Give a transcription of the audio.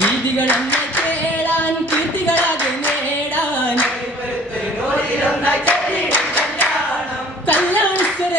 രീതികളൊന്നായി തേടാൻ കീർത്തികളാകെ നേടാൻ കല്യാണീശ്വര.